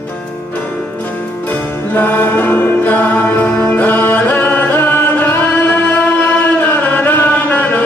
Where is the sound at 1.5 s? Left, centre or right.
Left.